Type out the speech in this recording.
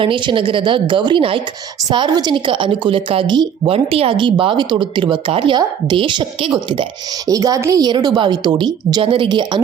ಗಣೇಶನಗರದ ಗೌರಿ ನಾಯ್ಕ್ ಸಾರ್ವಜನಿಕ ಅನುಕೂಲಕ್ಕಾಗಿ ಒಂಟಿಯಾಗಿ ಬಾವಿ ತೋಡುತ್ತಿರುವ ಕಾರ್ಯ ದೇಶಕ್ಕೆ ಗೊತ್ತಿದೆ. ಈಗಾಗಲೇ 2 ಬಾವಿ ತೋಡಿ ಜನರಿಗೆ.